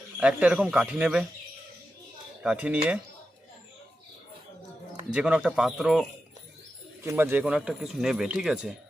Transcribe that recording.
একটা এরকম কাঠি নেবে, কাঠি নিয়ে যে কোনো একটা পাত্র কিংবা যে কোনো একটা কিছু নেবে, ঠিক আছে।